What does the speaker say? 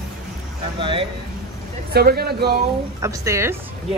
All right. So we're going to go upstairs. Yeah.